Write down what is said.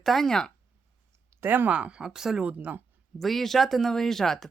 Питання, тема абсолютно. Виїжджати, не виїжджати.